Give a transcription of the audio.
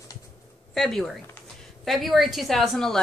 February. February 2011.